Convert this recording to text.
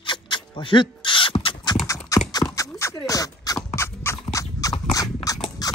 Pachito. Cruz credo.